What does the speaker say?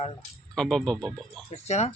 ಅಬ್ಬಬ್ಬಬ್ಬಬ್ಬ. ಎಷ್ಟು ಜನ?